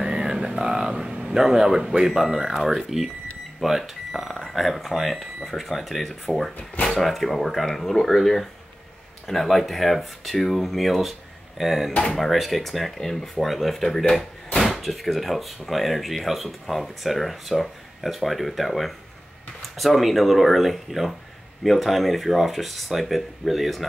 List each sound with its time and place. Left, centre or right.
0.0 s vehicle: centre
1.4 s speech: centre